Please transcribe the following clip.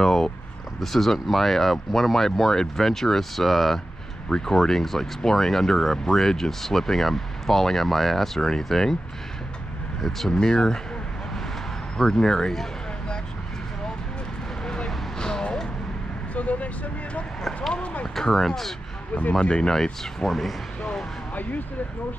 So this isn't my one of my more adventurous recordings, like exploring under a bridge and slipping, I'm falling on my ass or anything. It's a mere ordinary So then they send me another card. So I'm on my occurrence on Monday nights for me. So I used it at North.